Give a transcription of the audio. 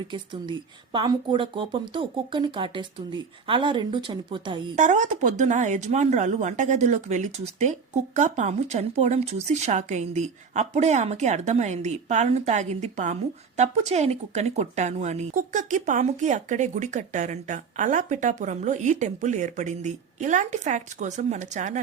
కొరికేస్తుంది. పాము కూడా కోపంతో కుక్కని కాటేస్తుంది. అలా రెండు చనిపోతాయి. తర్వాత పొద్దున యజమానురాలు వంటగదిలోకి వెళ్లి చూస్తే కుక్క పాము చనిపోవడం చూసి షాక్ అయింది. అప్పుడే ఆమెకి అర్థమైంది, పాలను తాగింది పాము, తప్పు చేయని కుక్కని కొట్టాను అని. కుక్కకి పాముకి అక్కడే గుడి కట్టారంట. అలా పిఠాపురంలో ఈ టెంపుల్ ఏర్పడింది. ఇలాంటి ఫ్యాక్ట్స్ కోసం మన ఛానల్.